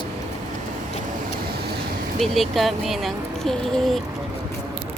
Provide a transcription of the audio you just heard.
Bili kami ng cake.